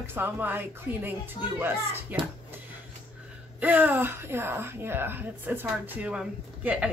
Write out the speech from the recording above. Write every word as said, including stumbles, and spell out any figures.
On my cleaning to-do list. Yeah. Yeah, yeah, yeah. It's, it's hard to um get any.